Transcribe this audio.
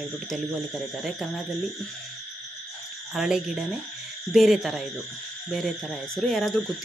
ಹೇಳ್ಬಿಟ್ಟು ತೆಲುಗಲ್ಲಿ ಕರೀತಾರೆ. ಕನ್ನಡದಲ್ಲಿ ಅರಳೆ ಗಿಡನೇ ಬೇರೆ ಥರ, ಇದು ಬೇರೆ ಥರ ಹೆಸರು. ಯಾರಾದರೂ.